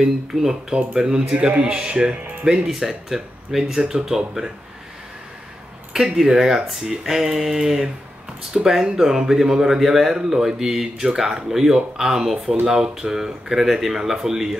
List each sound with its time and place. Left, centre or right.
0.0 s speech: centre
1.6 s music: centre
2.4 s speech: centre
6.1 s speech: centre